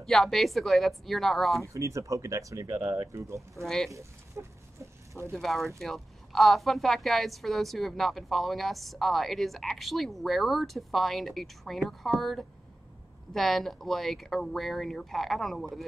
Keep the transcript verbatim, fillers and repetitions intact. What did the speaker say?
Yeah, basically, that's you're not wrong. Who needs a Pokedex when you've got a Google? Right. The Devoured Field. Uh, fun fact, guys, for those who have not been following us, uh, it is actually rarer to find a trainer card than, like, a rare in your pack. I don't know what it